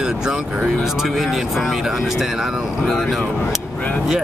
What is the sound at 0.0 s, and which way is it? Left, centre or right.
Vehicle, centre.